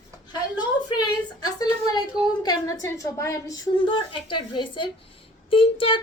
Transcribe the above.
Hello friends, আসসালামু আলাইকুম, কেমন আছেন সবাই? আমি সুন্দর একটা ড্রেসের তিনটা